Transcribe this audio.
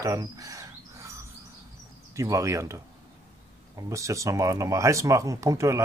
Dann die Variante. Man müsste jetzt nochmal heiß machen, punktuell.